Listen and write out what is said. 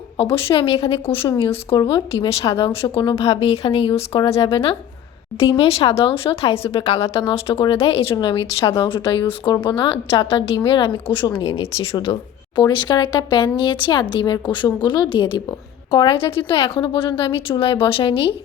অবশ্যই আমি এখানে কুসুম ইউজ করব, ডিমের সাদা অংশ কোনোভাবেই এখানে ইউজ করা যাবে না। ডিমের সাদা অংশ থাই স্যুপের কালারটা নষ্ট করে দেয়, এই জন্য আমি সাদা অংশটা ইউজ করব না। চারটা ডিমের আমি কুসুম নিয়ে নিচ্ছি শুধু। পরিষ্কার একটা প্যান নিয়েছি আর ডিমের কুসুমগুলো দিয়ে দিব। কড়াইটা কিন্তু এখনও পর্যন্ত আমি চুলায় বসাইনি।